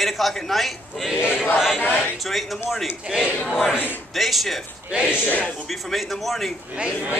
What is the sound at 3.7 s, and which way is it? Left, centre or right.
Choir, left.